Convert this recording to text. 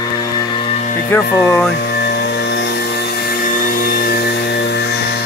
Be careful, Lily.